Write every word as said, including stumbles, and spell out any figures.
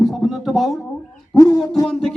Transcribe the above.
স্বপন দত্ত বাউল পূর্ব বর্ধমান থেকে।